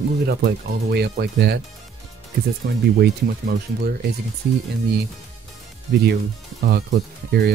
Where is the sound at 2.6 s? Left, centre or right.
Right.